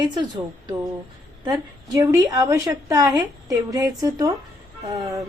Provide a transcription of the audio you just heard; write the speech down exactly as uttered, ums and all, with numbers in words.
झोपतो. तर जेवढी आवश्यकता आहे तेवढेच तो.